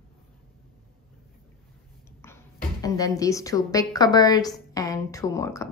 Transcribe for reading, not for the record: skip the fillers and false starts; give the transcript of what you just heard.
And then these two big cupboards and two more cupboards.